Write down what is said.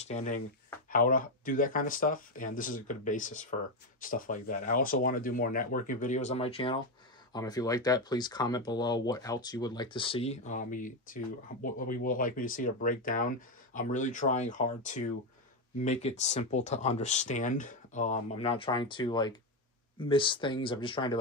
Understanding how to do that kind of stuff, and this is a good basis for stuff like that. I also want to do more networking videos on my channel. If you like that, please comment below what else you would like to see, what you would like me to see or break down. I'm really trying hard to make it simple to understand. I'm not trying to like miss things. I'm just trying to